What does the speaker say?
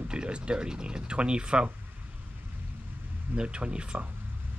Do those dirty, man. 24. No 24.